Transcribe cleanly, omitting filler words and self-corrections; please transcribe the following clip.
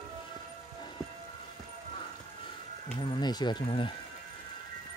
この辺もね、石垣もね。